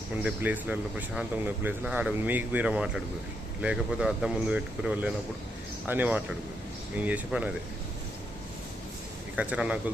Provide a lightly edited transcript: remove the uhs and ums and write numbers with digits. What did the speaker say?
ఉండే ప్లేస్లలో, ప్రశాంతంగా ఉండే ప్లేస్లో ఆడ మీకు మీరే మాట్లాడుకోరు. లేకపోతే అద్దం ముందు పెట్టుకుని వెళ్ళినప్పుడు అన్నీ మాట్లాడుకోరు. మేము చేసే పని అదే. ఈ కచరా నాకు.